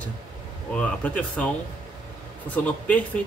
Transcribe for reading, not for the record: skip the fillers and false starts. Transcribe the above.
A proteção funcionou perfeitamente.